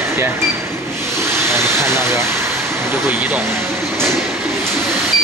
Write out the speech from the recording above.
点，我们看那边，它就会移动。